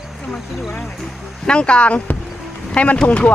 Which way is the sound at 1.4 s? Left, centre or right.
Centre.